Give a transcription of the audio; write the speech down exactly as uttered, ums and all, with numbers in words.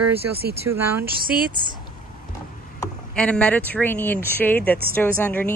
You'll see two lounge seats and a Mediterranean shade that stows underneath.